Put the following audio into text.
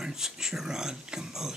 Lawrence Sherrod composed.